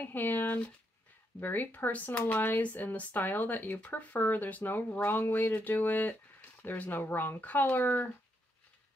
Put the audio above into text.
Hand, very personalized in the style that you prefer. There's no wrong way to do it. There's no wrong color.